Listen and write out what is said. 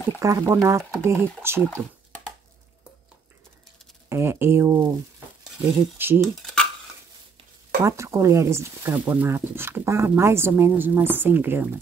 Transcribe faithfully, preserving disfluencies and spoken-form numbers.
Bicarbonato derretido. É, eu derreti quatro colheres de bicarbonato, acho que dá mais ou menos umas cem gramas.